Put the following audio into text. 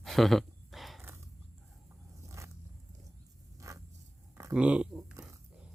มี